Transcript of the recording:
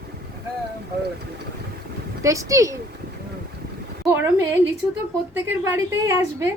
হ্যাঁ, ভালো লাগছে। টেস্টি। গরমে লিচু তো প্রত্যেকের বাড়িতেই আসবে।